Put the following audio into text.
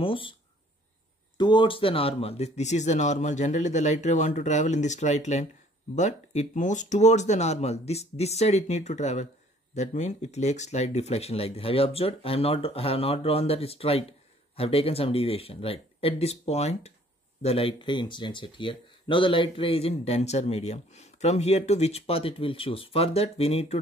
Moves towards the normal. This is the normal. Generally the light ray want to travel in this straight line, but it moves towards the normal. This side it need to travel. That means it takes slight deflection like this. Have you observed? I have not drawn that it's straight. I have taken some deviation, right? At this point, the light ray incidents at here. Now the light ray is in denser medium. From here to which path it will choose? For that we need to